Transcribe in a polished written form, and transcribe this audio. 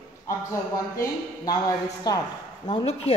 Observe one thing. Now I will start. Now look here.